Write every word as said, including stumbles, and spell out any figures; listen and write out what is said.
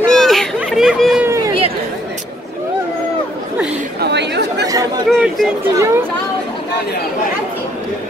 Привет! How are you? Good, thank you.